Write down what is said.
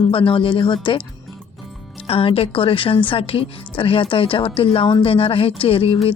बनवलेले होते डेकोरेशनसाठी. तर हे आता याच्यावरती लावून देणार आहे चेरी विथ.